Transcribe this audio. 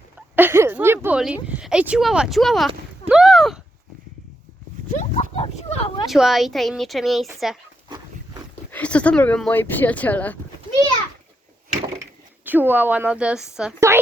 Nie boli. Ej, chihuahua, chihuahua! No! Chihuahua i tajemnicze miejsce. Co tam robią moi przyjaciele? Mija! Chihuahua na desce.